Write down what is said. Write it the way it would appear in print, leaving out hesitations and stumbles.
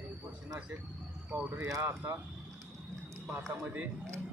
बुरशीनाशक पावडर ह्या आता भातामध्ये.